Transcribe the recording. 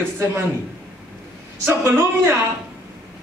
Getsemani. Sebelumnya.